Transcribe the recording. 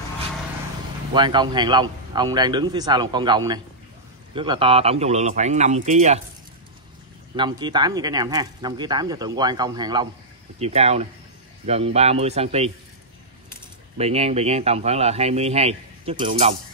Quan Công Hàng Long, ông đang đứng phía sau là một con rồng này, rất là to, tổng trọng lượng là khoảng 5 kg, 5 kg 8 như cái nhà ha, 5 kg 8 cho tượng Quan Công Hàng Long. Chiều cao này gần 30 cm, bề ngang tầm khoảng là 22, chất lượng đồng.